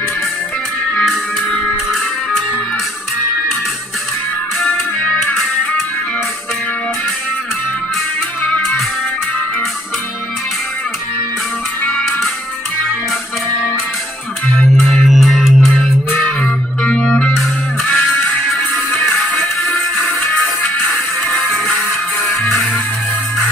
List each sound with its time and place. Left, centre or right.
0.9 s music: centre
4.6 s music: left
15.0 s music: centre
16.1 s music: left
16.8 s music: centre
17.8 s music: left
21.3 s music: left